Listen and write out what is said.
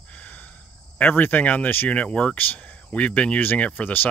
Everything on this unit works. We've been using it for the